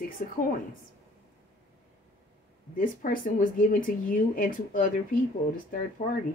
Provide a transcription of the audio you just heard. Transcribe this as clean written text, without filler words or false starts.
Six of Coins. This person was given to you and to other people, this third party.